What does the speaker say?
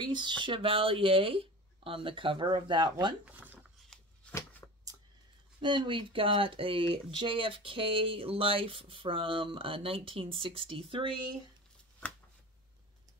Maurice Chevalier on the cover of that one. Then we've got a JFK Life from 1963.